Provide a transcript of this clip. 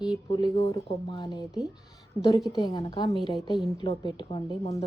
ఈ పులిగోరు కొమ్మ అనేది దొరికితే గనక మీరైతే ఇంట్లో పెట్టుకోండి. ముందు.